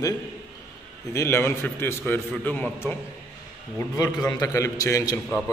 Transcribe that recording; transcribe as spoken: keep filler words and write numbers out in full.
ఇది eleven fifty square feet మొత్తం wood work అంతా కలిపి చేయించిన ప్రాపర్టీ.